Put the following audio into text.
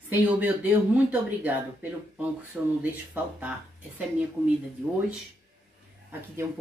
Senhor meu Deus, muito obrigado pelo pão que o Senhor não deixa faltar. Essa é a minha comida de hoje. Aqui tem um